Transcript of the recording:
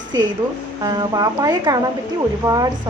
ചെയ്തു. വാപ്പായെ കാണാൻ പറ്റി ഒരുപാട്.